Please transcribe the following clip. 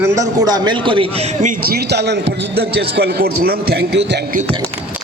అందరూ కూడా మేల్కొని మీ జీవితాలను పరిశుద్ధం చేసుకోవాలని కోరుతున్నాం. Thank you, thank you, thank you.